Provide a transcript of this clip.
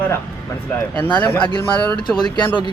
മനസ്സിലായോ? എന്നാലും അഖിൽമാരോട് ചോദിക്കാൻ റോക്കി.